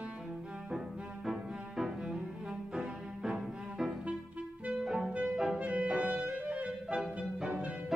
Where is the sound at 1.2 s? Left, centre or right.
Centre.